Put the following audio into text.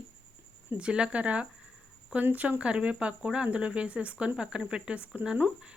జీలకర్ర, కొంచెం కరివేపాకు కూడా అందులో వేసేసుకొని పక్కన పెట్టేసుకున్నాను.